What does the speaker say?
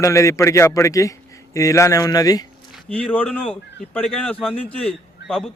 లేదు ఇప్పటికీ అప్పటికి ఇది ఇలానే ఉన్నది. ఈ రోడ్డును ఇప్పటికైనా స్పందించి.